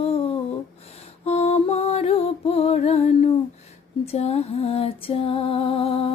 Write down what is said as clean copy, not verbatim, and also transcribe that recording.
আমার পরানো যাহা চায়।